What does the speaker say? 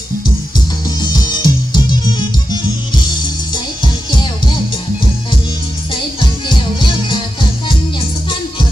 ใสปานแก้วแววตากะกันใสปานแก้วแววตากะกันอยากสะพันกอด